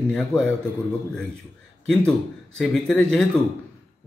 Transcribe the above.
ନିଆଁକୁ ଆୟତ୍ତ କରିବାକୁ ଯାଇଛୁ। କିନ୍ତୁ ସେ ଭିତରେ ଯେହେତୁ।